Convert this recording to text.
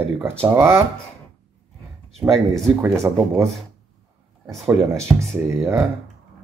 A csavart, és megnézzük, hogy ez a doboz, ez hogyan esik széjjel.